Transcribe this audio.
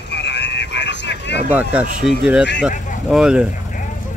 Abacaxi direto da... Olha.